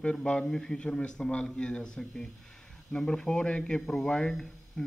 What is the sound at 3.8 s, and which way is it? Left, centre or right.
Speech, centre.